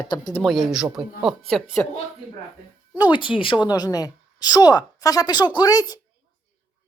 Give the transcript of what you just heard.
Там під моєю жопою. О, все, все. Кого ти брати? Ну, ті, що воно ж не. Що? Саша пішов курить?